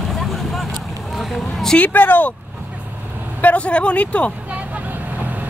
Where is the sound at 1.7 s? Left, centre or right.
Left.